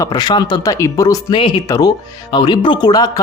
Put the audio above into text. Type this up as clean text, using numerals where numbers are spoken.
ಪ್ರಶಾಂತ್ ಅಂತ ಇಬ್ಬರು ಸ್ನೇಹಿತರು. ಅವರಿಬ್ರು ಕೂಡ.